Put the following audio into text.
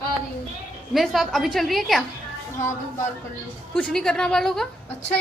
मेरे साथ अभी चल रही है क्या? हाँ बस बाल कर लूँ। कुछ नहीं करना बालों का। अच्छा।